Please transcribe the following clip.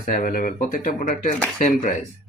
Available. প্রত্যেকটা প্রোডাক্টের same price.